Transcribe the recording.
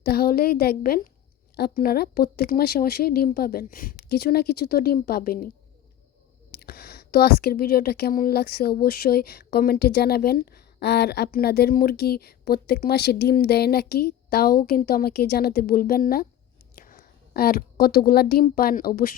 তাহলেই দেখবেন আপনারা প্রত্যেক মাসে মাসে ডিম পাবেন, কিছু না কিছু তো ডিম পাবেনই। তো আজকের ভিডিওটা কেমন লাগছে অবশ্যই কমেন্টে জানাবেন। আর আপনাদের মুরগি প্রত্যেক মাসে ডিম দেয় নাকি তাও কিন্তু আমাকে জানাতে ভুলবেন না। আর কতগুলা ডিম পান অবশ্যই।